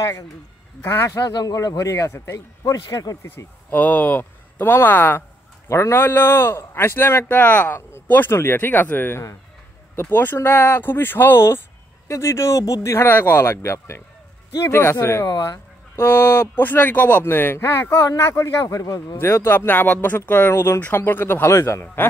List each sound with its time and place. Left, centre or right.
0.8 s a man's voice: left
1.2 s speech: left
1.9 s a man's voice: left
3.3 s a man's voice: left
12.9 s a man's voice: left
15.2 s speech: left
16.0 s a man's voice: left
18.6 s speech: left